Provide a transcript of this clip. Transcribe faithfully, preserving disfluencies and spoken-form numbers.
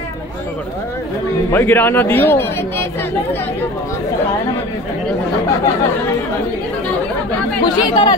भाई गिराना दियो। खुशी इधर।